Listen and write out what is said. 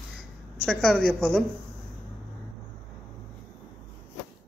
Çakar yapalım.